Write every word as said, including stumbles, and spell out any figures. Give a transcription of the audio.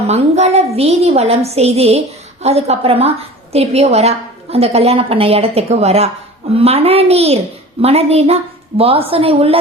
மங்கள வீதி வலம் செய்து அதுக்கப்புறமா திருப்பியும் வரா, அந்த கல்யாணம் பண்ண இடத்துக்கு வரா. மணநீர், மணநீர்னா வாசனை உள்ள.